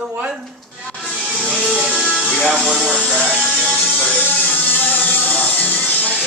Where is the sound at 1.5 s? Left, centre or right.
Left.